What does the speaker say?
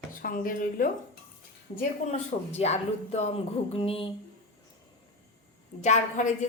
সঙ্গে রইল যে কোনো সবজি, আলুর দম, ঘুগনি, যার ঘরে যে।